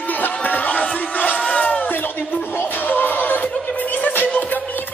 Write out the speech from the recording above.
Te lo dibujo. De lo que me dices que nunca a mí.